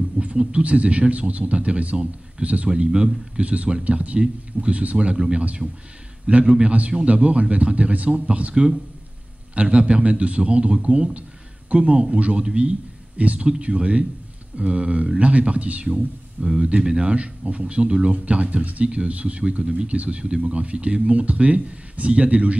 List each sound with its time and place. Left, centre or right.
0.2 s speech: right
18.1 s speech: right